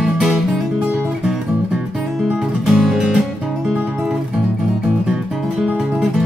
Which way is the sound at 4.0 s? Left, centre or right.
Centre.